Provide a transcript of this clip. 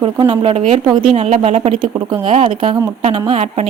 கொடுக்கும். நம்மளோட வேர் பகுதி நல்லா பலப்படுத்தி கொடுக்குங்க. அதுக்காக முட்டை நம்ம ஆட் பண்ணி.